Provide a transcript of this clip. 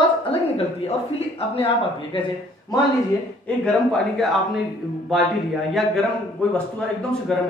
अलग निकलती है और फीलिंग अपने आप आती है। कैसे? मान लीजिए एक गर्म पानी का आपने बाल्टी लिया या गर्म कोई वस्तु है, एकदम से गर्म।